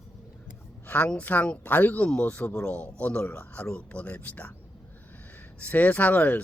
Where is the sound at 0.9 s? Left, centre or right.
Left.